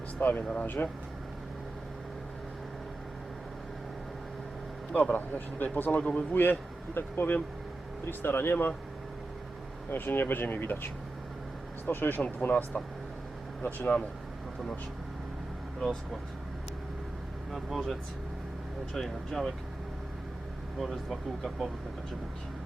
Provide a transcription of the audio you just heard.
Zostawię na razie. Dobra, ja się tutaj pozalogowywuję i tak powiem. Tristara nie ma. To się nie będzie mi widać. 160 12. Zaczynamy. No to nasz rozkład. Na dworzec, łączenie naddziałek. Dworzec, dwa kółka, powrót na Kaczybuki.